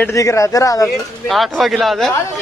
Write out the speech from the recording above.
दिख रहा है तेरा, 8वां गिलास है।